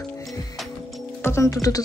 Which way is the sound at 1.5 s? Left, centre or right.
Left.